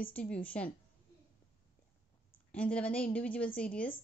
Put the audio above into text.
Distribution. இதில் வந்து individual serious.